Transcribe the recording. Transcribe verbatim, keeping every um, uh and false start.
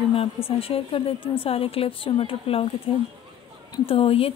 मैं आपके साथ शेयर कर देती हूँ सारे क्लिप्स जो मटर पुलाव के थे। तो ये।